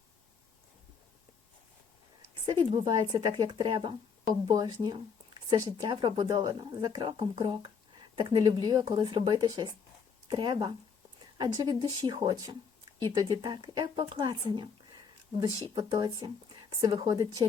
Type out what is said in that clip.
Все відбувається так, як треба. Обожнюю. Все життя пробудовано за кроком крок. Так не люблю я, коли зробити щось треба, адже від душі хочу. І тоді так, як по клацанню. В душі потоці. Все виходить.